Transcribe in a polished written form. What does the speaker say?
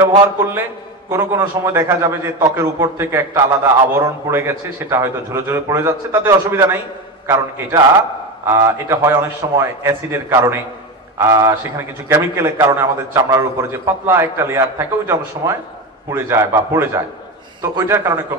ব্যবহার করলে কোনো কোনো সময় দেখা যাবে যে ত্বকের উপর থেকে একটা আলাদা আবরণ পড়ে গেছে, সেটা হয়তো ঝরে ঝরে পড়ে যাচ্ছে, তাতে অসুবিধা নাই, কারণ এটা হয় অনেক সময় অ্যাসিডের কারণে, সেখানে কিছু কেমিক্যালের কারণে আমাদের চামড়ার উপরে যে পাতলা একটা লেয়ার থাকে ওইটা অনেক সময় পুড়ে যায় বা পড়ে যায়, তো ওইটার কারণে কোনো।